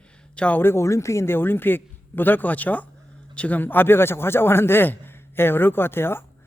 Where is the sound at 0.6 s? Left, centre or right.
Left.